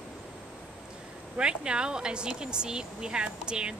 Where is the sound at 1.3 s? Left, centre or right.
Centre.